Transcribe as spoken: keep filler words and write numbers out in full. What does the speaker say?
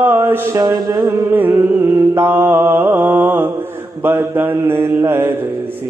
शर्मिंदा बदन लर्ज़ीदा।